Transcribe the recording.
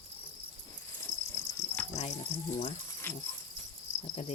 ไล่มาทั้งหัว แล้วก็